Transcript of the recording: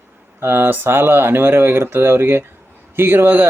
ಸಾಲ ಅನಿವಾರ್ಯವಾಗಿರ್ತದೆ ಅವರಿಗೆ. ಹೀಗಿರುವಾಗ.